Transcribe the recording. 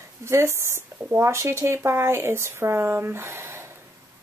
This washi tape buy is from